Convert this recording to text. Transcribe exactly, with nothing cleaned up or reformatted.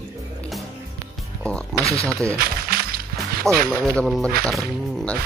Oh, masih satu ya. Mohon maaf ya teman-teman karena